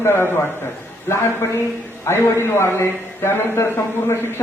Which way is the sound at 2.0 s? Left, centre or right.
Left.